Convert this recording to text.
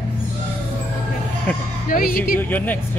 No, you can. You're next.